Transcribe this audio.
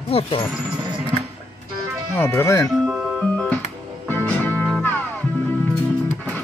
Look off. Oh, brilliant.